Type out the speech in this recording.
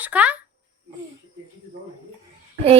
খা।